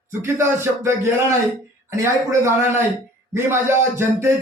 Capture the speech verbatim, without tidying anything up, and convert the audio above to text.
चुकीचा शब्द गेला नाही आणि याही पुढे जाणार नाही. मी माझ्या जनते.